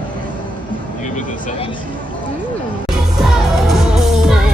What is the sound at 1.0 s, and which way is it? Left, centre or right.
Vehicle, left.